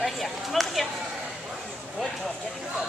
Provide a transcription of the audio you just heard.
Right here. Come over here. Good boy. Get in the.